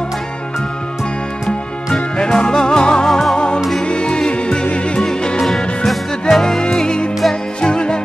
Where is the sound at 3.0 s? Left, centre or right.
Centre.